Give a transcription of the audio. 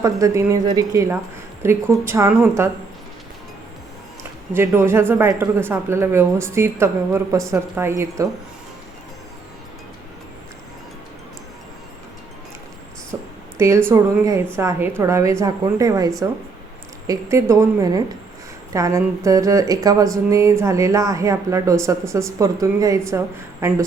पद्धतीने जरी केला तरी खूप छान होतात. म्हणजे डोशाचं बॅटर कसं आपल्याला व्यवस्थित तव्यावर पसरता येतं. तेल सोडून घ्यायचं आहे, थोडा वेळ झाकून ठेवायचं 1 ते 2 मिनिट. त्यानंतर एका बाजूने झालेला आहे आपला डोसा, तसंच परतून घ्यायचं आणि.